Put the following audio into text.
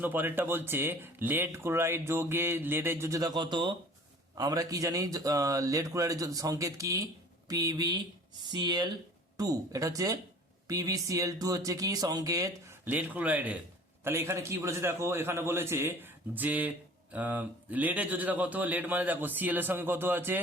পরেরটা বলছে lead chloride যোগে লেডের যোজ্যতা কত? আমরা কি জানি লেড ক্লোরাইডের সংকেত কি? PbCl2। এটা হচ্ছে PbCl2 হচ্ছে কি সংকেত লেড ক্লোরাইডের। তাহলে এখানে কি বলেছে দেখো, এখানে বলেছে যে লেডের যোজ্যতা কত? লেড মানে দেখো Cl এর সঙ্গে কত আছে?